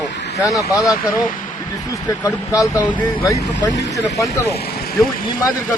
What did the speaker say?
చాలా బాధాకరం. ఇది చూస్తే కడుపు కాలుతా ఉంది. రైతు పండించిన పంటను ఈ మాదిరిగా.